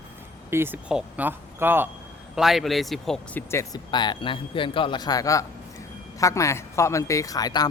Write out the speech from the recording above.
ปี 16 เนาะก็ไล่ไปเลย 16 17 18 นะ เพื่อนก็ราคาก็ ทักมา เพราะมันไปขายตาม